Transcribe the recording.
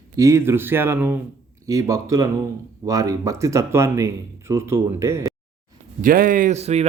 ఈ దృశ్యాలను, ఈ భక్తులను, వారి భక్తి తత్వాన్ని చూస్తూ ఉంటే జై శ్రీరామ్.